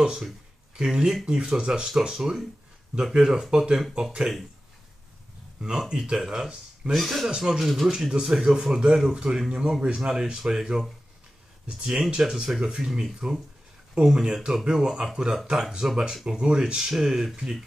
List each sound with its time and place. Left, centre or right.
0.7 s speech: centre
5.6 s speech: centre
6.9 s speech: centre
12.2 s speech: centre